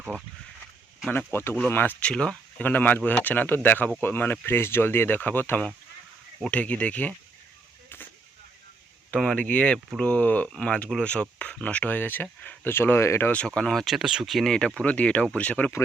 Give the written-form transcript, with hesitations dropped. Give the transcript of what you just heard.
দেখো মানে কতগুলো মাছ ছিল, এখানটা মাছ বোঝা যাচ্ছে না, তো দেখাবো মানে ফ্রেশ জল দিয়ে দেখাবো। থামো, উঠে কি দেখি তোমার গিয়ে পুরো মাছগুলো সব নষ্ট হয়ে গেছে। তো চলো এটাও শুকানো হচ্ছে, তো শুকিয়ে নিয়ে এটা পুরো দিয়ে এটাও পরিষ্কার করে পুরো।